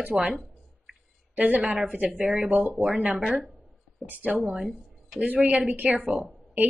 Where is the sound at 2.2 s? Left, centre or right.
Centre.